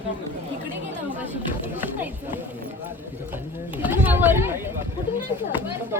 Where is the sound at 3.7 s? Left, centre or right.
Centre.